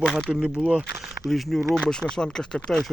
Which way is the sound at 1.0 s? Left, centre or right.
Centre.